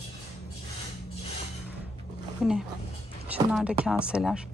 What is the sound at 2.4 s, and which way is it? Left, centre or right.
A woman's voice, centre.